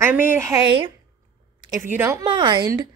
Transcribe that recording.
I mean, hey, if you don't mind.